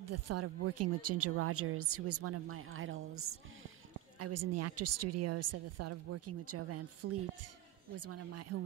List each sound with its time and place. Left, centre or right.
0.0 s speech: right